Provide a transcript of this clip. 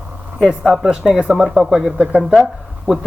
S, ಆ ಪ್ರಶ್ನೆಗೆ ಸಮರ್ಪಕವಾಗಿರ್ತಕ್ಕಂಥ ಉತ್ತರ.